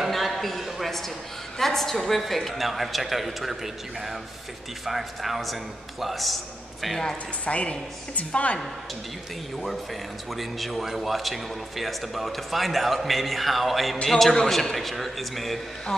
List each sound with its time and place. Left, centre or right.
0.1 s a sound: centre
1.6 s speech: centre
7.4 s a woman's voice: left
10.3 s speech: centre
14.0 s speech: centre